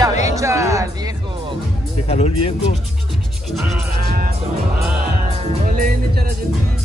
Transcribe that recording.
Echa, el viejo. Se jaló el viejo.